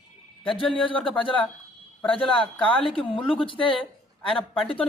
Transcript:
గజ్వేల్ నియోజకవర్గ ప్రజల కాలికి ముళ్ళు గుచ్చితే ఆయన పంటితో.